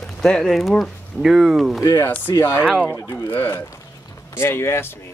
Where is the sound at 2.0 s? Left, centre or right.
Left.